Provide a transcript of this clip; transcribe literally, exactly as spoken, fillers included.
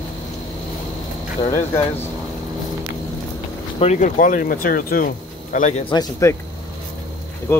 There it is, guys. It's pretty good quality material too. I like it. It's nice and thick. It goes.